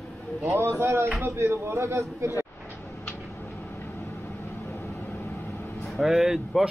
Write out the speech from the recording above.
سر از ما بیرو بارک است. باش.